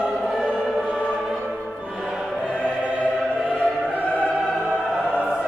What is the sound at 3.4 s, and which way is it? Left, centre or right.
Opera, centre.